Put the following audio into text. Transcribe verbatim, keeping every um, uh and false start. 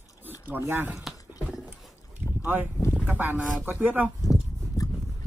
Gọn gàng. Thôi các bạn coi tuyết không?